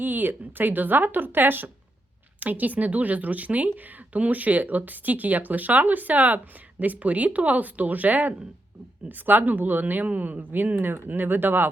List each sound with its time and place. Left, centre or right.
0.0 s speech: right